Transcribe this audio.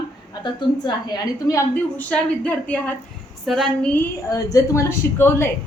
आता तुमचं आहे आणि तुम्ही अगदी हुशार विद्यार्थी आहात. सरांनी जे तुम्हाला शिकवलंय.